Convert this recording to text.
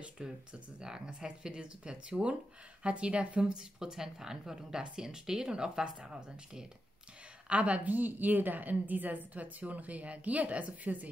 Stülpt sozusagen. Das heißt, für die Situation hat jeder 50% Verantwortung, dass sie entsteht und auch was daraus entsteht. Aber wie jeder in dieser Situation reagiert, also für sich.